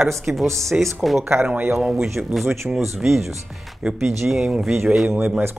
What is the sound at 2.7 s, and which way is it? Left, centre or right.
Speech, centre.